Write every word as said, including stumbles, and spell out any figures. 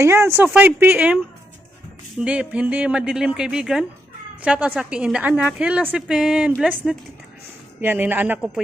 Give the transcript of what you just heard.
Ayan, so five p m. Hindi, hindi madilim, kaibigan. Shout out sa aking inaanak. Hello, si Pen. Bless net kita. Yan, inaanak ko po.